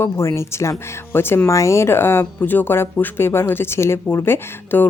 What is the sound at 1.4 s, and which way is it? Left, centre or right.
Speech, left.